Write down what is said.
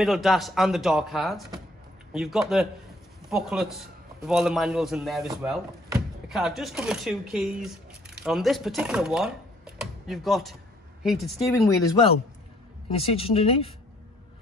Middle dash and the door cards. You've got the booklets with all the manuals in there as well. The car does come with two keys. On this particular one, you've got heated steering wheel as well. Can you see it just underneath?